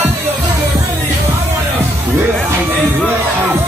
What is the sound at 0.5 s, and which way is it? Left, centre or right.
Music, right.